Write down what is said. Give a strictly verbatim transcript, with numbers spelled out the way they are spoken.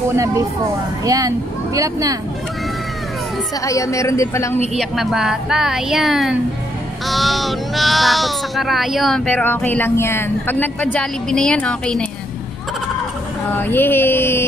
Na before. Ayan, fill up na. Isa, ayan, meron din palang umiiyak na bata. Ayan. Oh no! Takot sa karayom, pero okay lang yan. Pag nagpa-Jollibee na yan, okay na yan. Oh, yay!